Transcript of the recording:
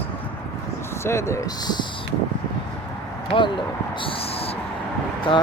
Mercedes. Hilux.